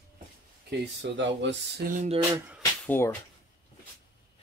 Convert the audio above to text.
Okay, so that was cylinder 4.